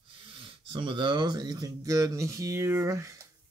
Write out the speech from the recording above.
Some of those. Anything good in here?